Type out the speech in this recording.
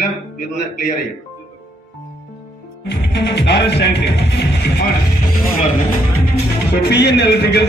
ഇന്ന് ക്ലിയർ ചെയ്യും. So PN electrical.